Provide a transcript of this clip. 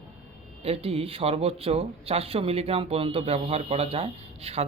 এটি সর্বোচ্চ 400 মিলিগ্রাম পর্যন্ত ব্যবহার করা যায়।